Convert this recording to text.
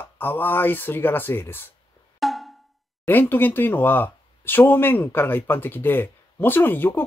淡いすりガラス影です。レントゲンというのは正面からが一般的で、もちろん横